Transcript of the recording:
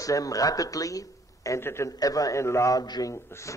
Them rapidly and at an ever-enlarging.